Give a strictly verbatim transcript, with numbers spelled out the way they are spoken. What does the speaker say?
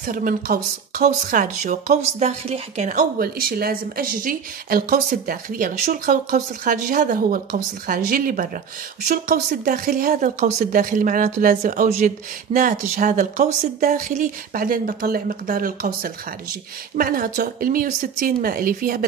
أكثر من قوس، قوس خارجي وقوس داخلي. حكينا أول إشي لازم أجري القوس الداخلي. يلا شو القوس الخارجي؟ هذا هو القوس الخارجي اللي برا. وشو القوس الداخلي؟ هذا القوس الداخلي، معناته لازم أوجد ناتج هذا القوس الداخلي، بعدين بطلع مقدار القوس الخارجي. معناته ال مية وستين ما إلي فيها.